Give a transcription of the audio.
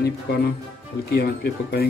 नहीं पकाना, हल्की आंच पे पकाएंगे।